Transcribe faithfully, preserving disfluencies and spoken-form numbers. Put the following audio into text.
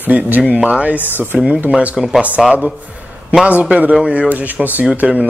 Sofri demais, sofri muito mais que ano passado. Mas o Pedrão e eu, a gente conseguiu terminar.